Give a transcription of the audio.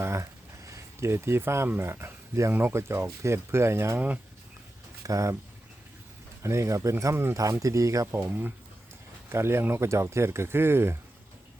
เจทีฟาร์มน่ะเลี้ยงนกกระจอกเทศเพื่อหยัง ครับ อันนี้ก็เป็นคำถามที่ดีครับผม การเลี้ยงนกกระจอกเทศก็คือ